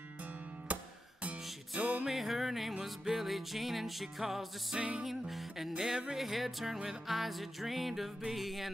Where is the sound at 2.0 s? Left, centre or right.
Centre.